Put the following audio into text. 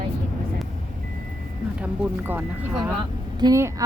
มาทำบุญก่อนนะคะ ทีนี้